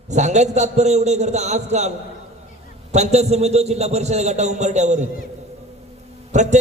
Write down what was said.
सांगायचं तात्पर्य एवढे करता, आजकाल पंचायत समिती व जिल्हा परिषद गटा उंबरठ्यावर आहेत. प्रत्येक.